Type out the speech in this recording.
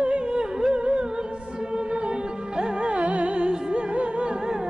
Hüsnü.